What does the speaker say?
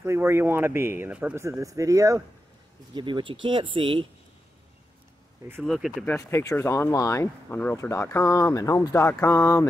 Where you want to be. And the purpose of this video is to give you what you can't see. You should look at the best pictures online on Realtor.com and Homes.com.